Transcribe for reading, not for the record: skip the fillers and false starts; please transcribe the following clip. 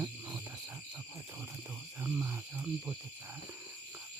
โมตัสสะภะคะวะโตอะระหะโตสัมมาสัมพุทธัสสะข้าพ